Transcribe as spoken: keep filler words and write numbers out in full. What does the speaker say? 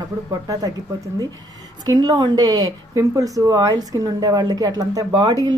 అప్పుడు పొట్ట తగ్గిపోతుంది. స్కిన్లో ఉండే pimples, oil skin ఉండే వాళ్ళకి అట్లంతా బాడీ.